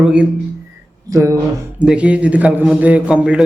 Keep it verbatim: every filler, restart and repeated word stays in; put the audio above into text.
কি তো দেখি যদি কালকের মধ্যে কমপ্লিট।